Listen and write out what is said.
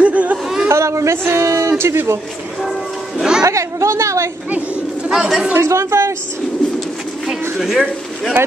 Hold on, we're missing two people. Okay, we're going that way. Who's going first? Here? Right.